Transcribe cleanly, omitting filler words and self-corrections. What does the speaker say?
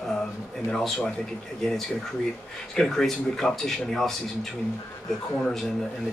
And then also I think, again, it's going to create some good competition in the offseason between the corners and the